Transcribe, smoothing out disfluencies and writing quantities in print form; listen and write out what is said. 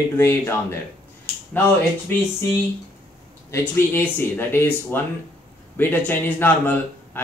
Midway down there. Now HbAC, that is one beta chain is normal.